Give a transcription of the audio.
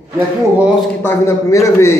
E aqui um Rossi que está vindo a primeira vez.